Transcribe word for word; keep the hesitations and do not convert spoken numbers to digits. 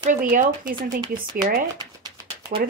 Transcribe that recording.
For Leo, please and thank you, Spirit. What are